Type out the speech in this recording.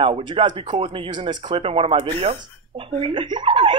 Would you guys be cool with me using this clip in one of my videos?